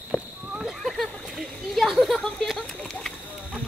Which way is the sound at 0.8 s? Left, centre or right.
Centre.